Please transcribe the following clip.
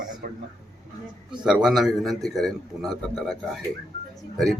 सर्वांना मी विनंती करेन, उन्हाचा तडाखा आहे तरी.